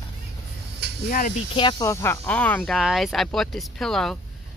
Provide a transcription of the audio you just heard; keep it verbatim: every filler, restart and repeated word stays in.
You gotta be careful of her arm, guys. I bought this pillow.